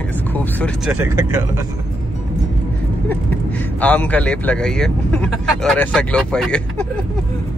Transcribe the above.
इस खूबसूरत चेहरे का क्या राज है? आम का लेप लगाइए और ऐसा ग्लो पाइए।